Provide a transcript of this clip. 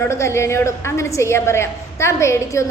കല്യാണിയോടും അങ്ങനെ ചെയ്യാൻ പറയാം. താൻ പേടിക്കൊന്നും.